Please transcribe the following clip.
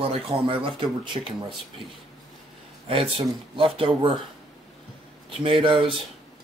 What I call my leftover chicken recipe. I had some leftover tomatoes.